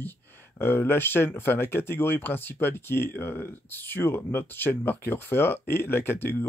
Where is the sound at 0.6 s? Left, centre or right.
Left.